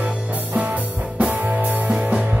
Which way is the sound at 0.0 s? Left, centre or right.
Right.